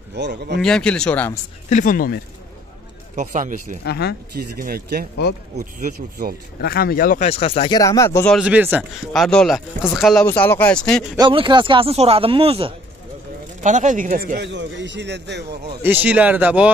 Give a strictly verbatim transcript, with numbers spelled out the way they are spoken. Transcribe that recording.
Bor aka. Unga ham kelishaveramiz. Telefon nomer. to'qson beshlik. Aha. ikki yuz yigirma ikki. Hop. o'ttiz uch o'ttiz olti. Raqamiga aloqaga chiqasizlar. Aka, rahmat, bozoringizni bersin. Qadrdonlar, qiziqqanlar bo'lsa aloqaga chiqing. Yo, buni kraskasini so'radimmi o'zi? Qanaqa edi kraska? Eshiklarda bor xolos. Eshiklarida bor.